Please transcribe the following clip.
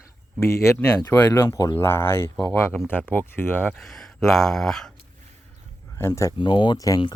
BS เนี่ยช่วยเรื่องผลลาย เพราะว่ากำจัดพวกเชื้อรา แอนแทรคโนสแชง